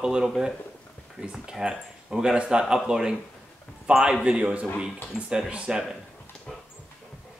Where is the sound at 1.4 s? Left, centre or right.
Centre.